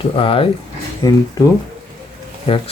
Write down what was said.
I into X.